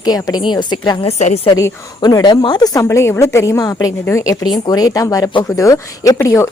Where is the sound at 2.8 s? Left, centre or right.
Left.